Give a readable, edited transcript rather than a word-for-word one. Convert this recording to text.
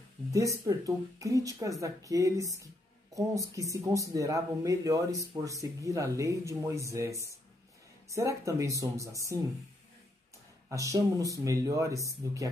Despertou críticas daqueles que se consideravam melhores por seguir a lei de Moisés. Será que também somos assim? Achamos-nos melhores do que